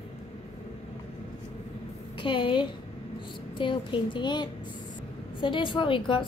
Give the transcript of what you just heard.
Okay, still painting it. So this is what we got